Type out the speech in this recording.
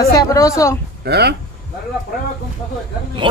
Sabroso. ¿Eh? Dale la prueba con un pedazo de carne. No.